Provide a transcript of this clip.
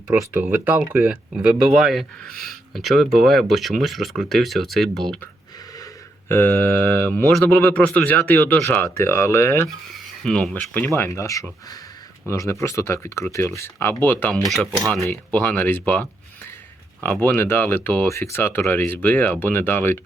Просто виталкує, вибиває. А що вибиває, бо чомусь розкрутився оцей болт. Можна було би просто взяти і дожати, але, ну, ми ж розуміємо, да, що воно ж не просто так відкрутилося. Або там уже погана різьба, або не дали того фіксатора різьби, або не дали.